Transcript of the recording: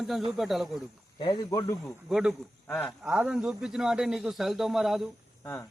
కొంచెం చూపెట్టాలి కొడుకు. ఏది గొడ్డుకు? గొడ్డుకు. ఆదం చూపించిన అంటే నీకు సలితోమ రాదు.